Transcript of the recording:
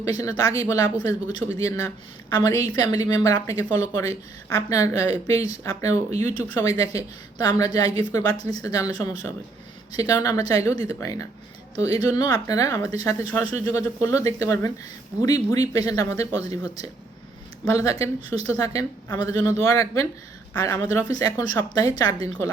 পেশেন্টরা তো আগেই বলে, আপু ফেসবুকে ছবি দিয়েন না, আমার এই ফ্যামিলি মেম্বার আপনাকে ফলো করে, আপনার পেজ, আপনার ইউটিউব সবাই দেখে, তো আমরা যে আইভিএফ করে বাচ্চা নিচ্ছি সেটা জানলে সমস্যা হবে, সে কারণে আমরা চাইলেও দিতে পারি না। তো এই জন্য আপনারা আমাদের সাথে সরাসরি যোগাযোগ করলেও দেখতে পারবেন ভুরি ভুরি পেশেন্ট আমাদের পজিটিভ হচ্ছে। ভালো থাকেন, সুস্থ থাকেন, আমাদের জন্য দোয়া রাখবেন। আর আমাদের অফিস এখন সপ্তাহে 4 দিন খোলা।